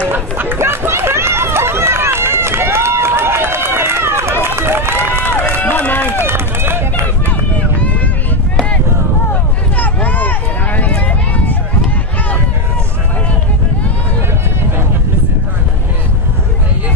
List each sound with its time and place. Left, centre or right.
0.1 s run: right
0.6 s run: right
5.6 s run: left
6.2 s run: right
9.3 s a sound: left